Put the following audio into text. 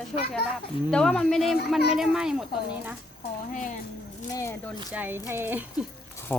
โชคยาลาภแต่ว่ามันไม่ได้ไหม้หมดตอนนี้นะ ขอให้แม่ดลใจให้ ขอ